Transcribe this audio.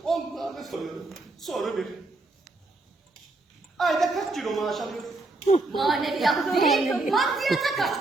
10 tane soruyorum. Soru 1. Ayda kaç euro maaş alıyor? Maneviyat değil, maddiyata kaç.